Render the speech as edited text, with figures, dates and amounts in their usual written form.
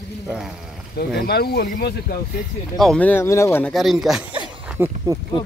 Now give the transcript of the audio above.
Ah, To mar wuon gi mosekawo section. Oh, mina bwana karin ka.